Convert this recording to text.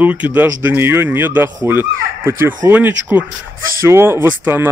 Звуки даже до нее не доходят. Потихонечку все восстанавливается.